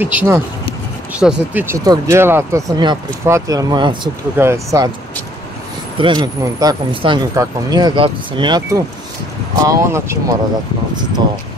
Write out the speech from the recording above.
Što se tiče tog dijela, to sam ja prihvatio, jer moja supruga je sad trenutno u takvom stanju kakvom je, zato sam ja tu, a ona će morat dat novce to.